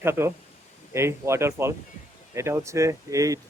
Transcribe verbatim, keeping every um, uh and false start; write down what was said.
বিখ্যাত এই ওয়াটারফল। এটা হচ্ছে এই।